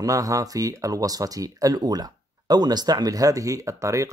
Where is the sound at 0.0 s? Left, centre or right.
Right.